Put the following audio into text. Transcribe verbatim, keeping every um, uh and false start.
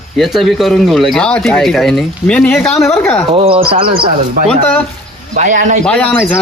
याचं बी करून घेऊ लगेच. काय हा, ठीक आहे, ठीक काय नाही. मेन हे काम आहे बरं का. हो हो चालेल चालेल. बाई कोणतं? बाई आणायची. बाई आणायचं.